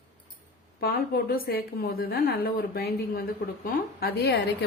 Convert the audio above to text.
பால் powder சேர்க்கும் போது தான் நல்ல ஒரு பைண்டிங் வந்து கொடுக்கும். அதே அரை.